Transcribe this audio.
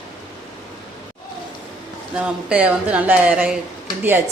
நம்ம முட்டையை வந்து நல்லா கிண்டியாச்சு.